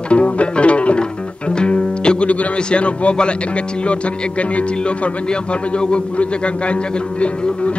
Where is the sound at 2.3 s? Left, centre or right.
Left.